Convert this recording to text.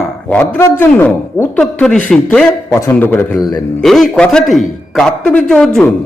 ভদ্রার জন্য উতথ্য ঋষিকে পছন্দ করে ফেললেন। এই কথাটি কার্তবীর্য অর্জুন